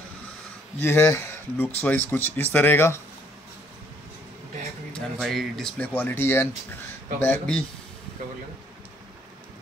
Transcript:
ये है looks wise कुछ इस तरह का। एंड भाई display quality and back भी। कवर लगा।